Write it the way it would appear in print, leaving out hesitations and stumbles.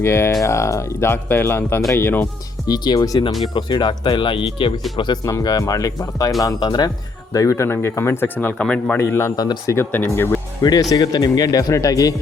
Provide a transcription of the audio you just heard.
ಇದಾಗ್ತಾ ಇಲ್ಲ ಅಂತಂದರೆ, ಏನು eKYC ನಮಗೆ ಪ್ರೊಸೀಡ್ ಆಗ್ತಾ ಇಲ್ಲ, eKYC process ನಮ್ಗೆ ಮಾಡ್ಲಿಕ್ಕೆ ಬರ್ತಾ ಇಲ್ಲ ಅಂತಂದರೆ, ದಯವಿಟ್ಟು ನನಗೆ ಕಮೆಂಟ್ ಸೆಕ್ಷನಲ್ಲಿ ಕಮೆಂಟ್ ಮಾಡಿ. ಇಲ್ಲ ಅಂತಂದರೆ ಸಿಗುತ್ತೆ ನಿಮಗೆ, ವಿಡಿಯೋ ಸಿಗುತ್ತೆ ನಿಮಗೆ ಡೆಫಿನೆಟಾಗಿ.